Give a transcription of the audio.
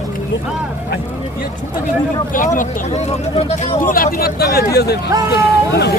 লাথি মারতে হবে, দিয়েছে।